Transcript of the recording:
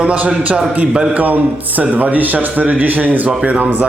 Nasze liczarki Belcon C2410 złapie nam za